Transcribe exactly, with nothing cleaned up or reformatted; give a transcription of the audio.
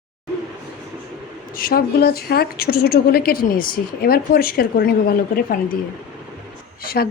সবগুলো শাক ছোট ছোট করে কেটে নিয়েছি। এবার পরিষ্কার করে নিব ভালো করে পানি দিয়ে। শাক।